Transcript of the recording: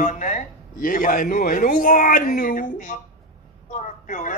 Yeah, I know. Oh, no.